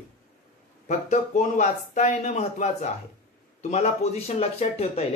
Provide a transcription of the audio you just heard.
फक्त कोन वाचता येणं महत्वाचं आहे. तुम्हाला पोझिशन लक्षात ठेवता येईल.